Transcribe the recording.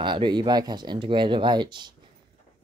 Other e-bike has integrated lights.